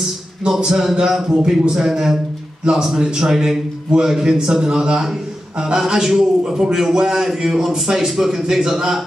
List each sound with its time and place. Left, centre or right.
0.6 s a man's voice: centre